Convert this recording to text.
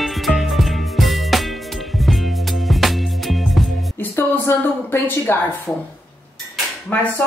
Estou usando um pente garfo, mas só